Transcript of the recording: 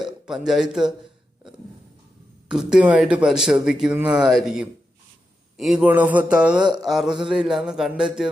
പഞ്ചായത്ത് കൃത്യമായിട്ട് പരിശോധിക്കുന്നതായിരിക്കും. ഈ ഗുണഭോക്താവ് അർഹതയില്ലെന്ന് കണ്ടെത്തിയ.